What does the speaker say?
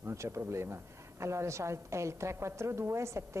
Non c'è problema. Allora è il 342 7.